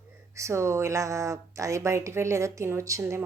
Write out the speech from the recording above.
So ఇలా అది బయటికి వెళ్ళి ఏదో తినొచ్చింది.